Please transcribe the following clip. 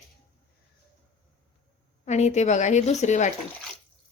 आणि इथे बघा, ही दुसरी वाटी.